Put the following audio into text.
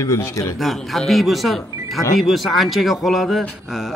Bo'lishi kerak. Да, tabiiy bo'lsa anchaga qoladi.